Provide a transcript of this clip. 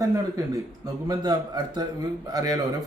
നടക്കുന്നുണ്ട്. നോക്കുമ്പോൾ എന്താ അടുത്ത അറിയാലോ, ഓരോ.